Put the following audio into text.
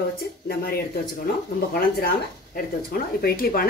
வச்சு இந்த மாதிரி எடுத்து வச்சுக்கணும். ரொம்ப குழஞ்சிடாம எடுத்து வச்சுக்கணும். இப்போ இட்லி பானை.